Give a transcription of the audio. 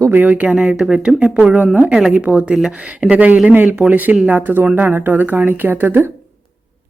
ഉപയോഗിക്കാനായിട്ട് പറ്റും. എപ്പോഴും ഒന്നും ഇളകി പോകത്തില്ല. എന്റെ കയ്യിൽ നെയിൽ പോളിഷ് ഇല്ലാത്തത് കൊണ്ടാണ് കേട്ടോ അത് കാണിക്കാത്തത്.